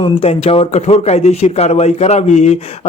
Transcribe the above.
त्यांच्यावर कठोर कायदेशीर कारवाई करावी.